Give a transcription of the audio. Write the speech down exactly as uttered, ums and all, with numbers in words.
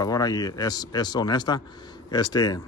Y es, es honesta. Este.